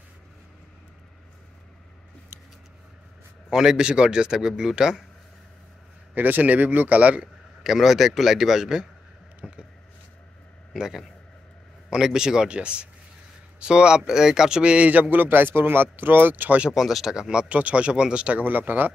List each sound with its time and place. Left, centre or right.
3.4 s a man's voice: centre
6.1 s a man's voice: right
7.6 s a man's voice: centre
9.4 s a sound: right
10.7 s a man's voice: centre; by 16.5 s right
16.7 s a man's voice: centre; by 18.4 s right
18.4 s a man's voice: right